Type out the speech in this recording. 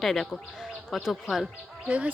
দেখো কত ফল।